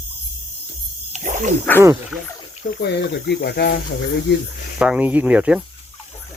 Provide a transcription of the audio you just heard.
ทุกคนก็ดีกว่าถ้าเราไปยิง ฟังนี้ยิ่งเหลียวเสียง